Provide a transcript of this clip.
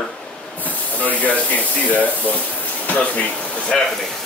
I know you guys can't see that, but trust me, it's happening.